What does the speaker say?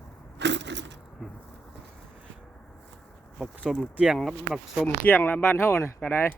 บักสมเกี้ยงครับบักสมเกี้ยงละบ้านเฮานะก็ได้